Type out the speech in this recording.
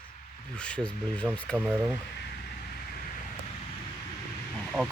Już się zbliżam z kamerą.